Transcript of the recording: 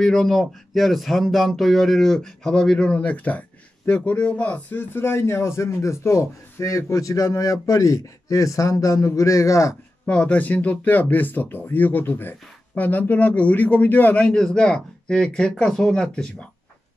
広の、いわゆる三段と言われる幅広のネクタイ。で、これをスーツラインに合わせるんですと、こちらのやっぱり、三段のグレーが、私にとってはベストということで、なんとなく売り込みではないんですが、結果そうなってしまう。